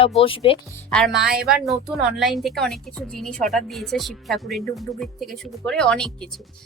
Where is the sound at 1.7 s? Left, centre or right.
Centre.